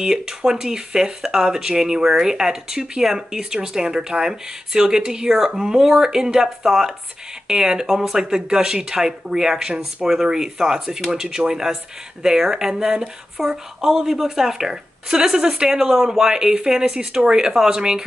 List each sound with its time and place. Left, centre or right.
0.0 s speech: centre
7.4 s speech: centre